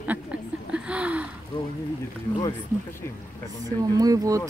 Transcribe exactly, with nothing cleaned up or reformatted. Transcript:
Рова не видит ее. Рови, покажи ему, как он Все, мы вот.